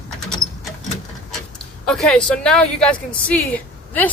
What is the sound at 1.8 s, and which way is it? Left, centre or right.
Speech, centre.